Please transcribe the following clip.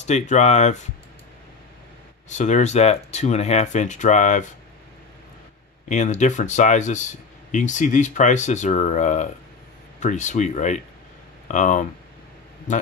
State drive. So there's that 2.5 inch drive and the different sizes. You can see these prices are pretty sweet, right? Not